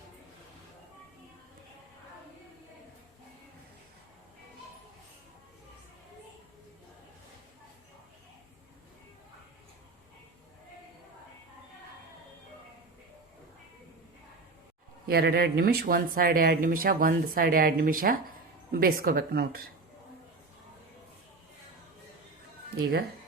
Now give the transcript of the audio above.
ಎರಡೆರಡು ನಿಮಿಷ, ಒಂದು ಸೈಡ್ 2 ನಿಮಿಷ, ಒಂದು ಸೈಡ್ 2 ನಿಮಿಷ ಬೇಯಿಸ್ಕೋಬೇಕು ನೋಡ್ರಿ. ಈಗ.